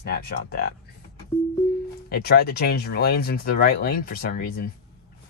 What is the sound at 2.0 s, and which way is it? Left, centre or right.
Speech, left.